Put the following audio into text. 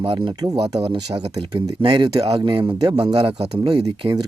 మారినట్లు వాతావరణ శాఖ తెలిపింది. నైరుతి ఆగ్నేయ మధ్య బంగాళాఖాతంలో ఇది.